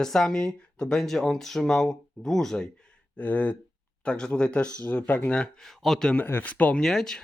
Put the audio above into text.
Sami, to będzie on trzymał dłużej. Także tutaj też pragnę o tym wspomnieć.